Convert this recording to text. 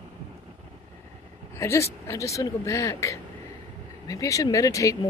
I just want to go back. Maybe I should meditate more.